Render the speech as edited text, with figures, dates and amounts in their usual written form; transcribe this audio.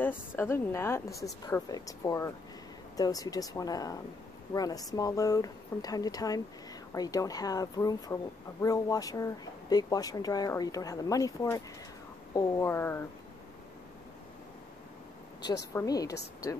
This, other than that, this is perfect for those who just want to run a small load from time to time, or you don't have room for a real washer, big washer and dryer, or you don't have the money for it, or just for me, just to